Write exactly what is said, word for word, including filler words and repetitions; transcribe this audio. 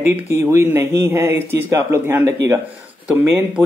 Edit की हुई नहीं है, इस चीज का आप लोग ध्यान रखिएगा। तो मेन।